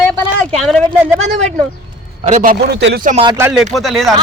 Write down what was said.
చెప్పాలా? కెమెరా పెట్టిన ఎంత మంది పెట్టినావు? అరే బాబు, నువ్వు తెలిస్తే మాట్లాడు, లేకపోతే లేదు.